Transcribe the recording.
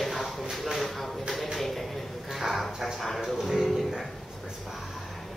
ครับผมชื่อนนท์ครับวันนี้จะเล่นเพลงไกลแค่ไหนคือใกล้ ครับช้าๆนะลูกใจเย็นๆนะสบายๆ